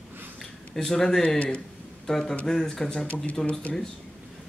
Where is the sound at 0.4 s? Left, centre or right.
Centre.